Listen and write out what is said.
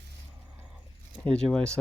हे जे वायसर.